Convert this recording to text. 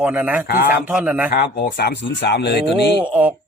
นะนะที่สามท่อนนะนะ ครับออก303เลยตัวนี้ โอ้ออก